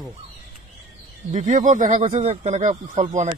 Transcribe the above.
বিপিএফৰ দেখা গৈছে যে তেনেকৈ ফল পোৱা নাই।